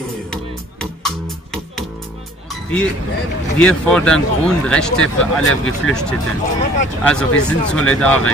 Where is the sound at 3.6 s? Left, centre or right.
Centre.